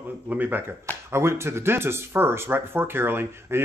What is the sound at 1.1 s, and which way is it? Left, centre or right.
Speech, right.